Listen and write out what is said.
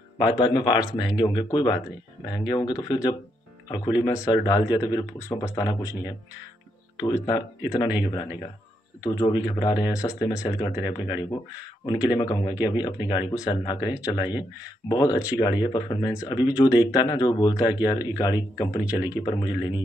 बाद बाद में पार्ट्स महंगे होंगे, कोई बात नहीं, महंगे होंगे तो फिर जब अखुली में सर डाल दिया तो फिर उसमें पछताना कुछ नहीं है। तो इतना इतना नहीं घबराने का। तो जो भी घबरा रहे हैं, सस्ते में सेल करते रहे अपनी गाड़ी को, उनके लिए मैं कहूँगा कि अभी अपनी गाड़ी को सेल ना करें, चलाइए। बहुत अच्छी गाड़ी है, परफॉर्मेंस अभी भी जो देखता है ना, जो बोलता है कि यार ये गाड़ी कंपनी चलेगी पर मुझे लेनी।